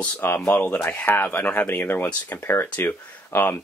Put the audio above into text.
Model that I have. I don't have any other ones to compare it to.